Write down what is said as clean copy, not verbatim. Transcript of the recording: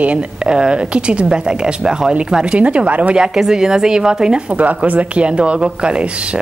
Kicsit betegesbe hajlik már, úgyhogy nagyon várom, hogy elkezdődjön az évad, hogy ne foglalkozzak ilyen dolgokkal, és